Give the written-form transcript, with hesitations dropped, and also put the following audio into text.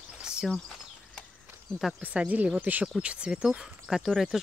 Все. Вот так посадили. Вот еще куча цветов, которые тоже.